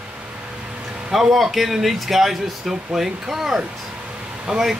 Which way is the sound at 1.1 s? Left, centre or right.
Centre.